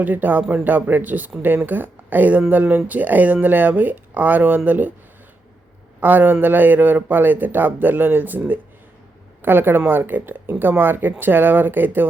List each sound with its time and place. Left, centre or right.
0.0 s speech: right
6.0 s speech: right